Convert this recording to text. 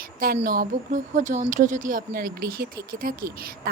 তাই নবগ্রহ যন্ত্র যদি আপনার গৃহে থেকে থাকে,